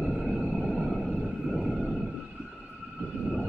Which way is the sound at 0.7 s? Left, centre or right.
Centre.